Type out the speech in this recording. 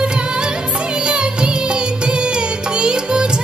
रक्सी लगी दिल की।